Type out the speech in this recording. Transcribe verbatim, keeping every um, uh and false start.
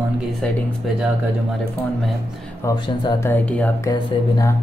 Phone की settings पे जाकर जो हमारे फ़ोन में ऑप्शंस आता है कि आप कैसे बिना।